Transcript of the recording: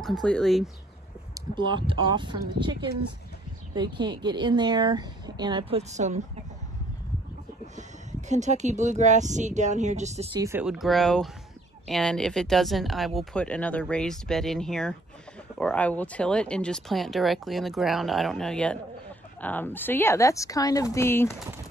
Completely blocked off from the chickens. They can't get in there. And I put some Kentucky bluegrass seed down here just to see if it would grow. And if it doesn't, I will put another raised bed in here, or I will till it and just plant directly in the ground. I don't know yet. So yeah, that's kind of the